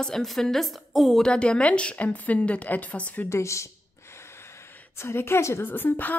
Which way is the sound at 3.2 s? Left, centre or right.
Left.